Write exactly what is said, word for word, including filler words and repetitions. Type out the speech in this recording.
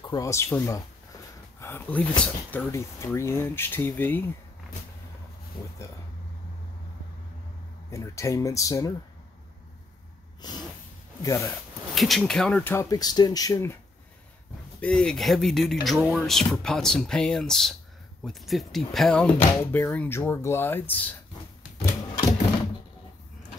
Across from a, I believe it's a thirty-three inch T V with a entertainment center. Got a kitchen countertop extension, big heavy-duty drawers for pots and pans with fifty pound ball bearing drawer glides.